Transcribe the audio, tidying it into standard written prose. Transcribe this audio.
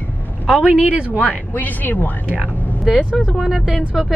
All we need is one. We just need one. Yeah. This was one of the inspo